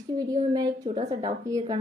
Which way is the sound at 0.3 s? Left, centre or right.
Centre.